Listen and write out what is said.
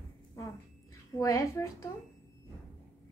Ó, o Everton.